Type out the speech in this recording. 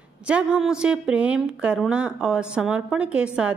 जब हम उसे प्रेम, करुणा और समर्पण के साथ।